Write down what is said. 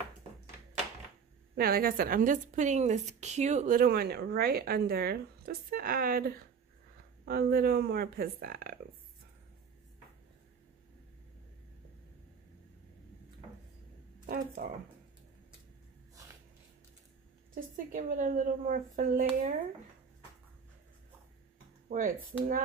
Now, like I said, I'm just putting this cute little one right under just to add a little more pizzazz. That's all. Just to give it a little more flair where it's not.